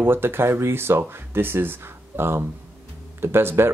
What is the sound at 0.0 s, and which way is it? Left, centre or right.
Speech, right.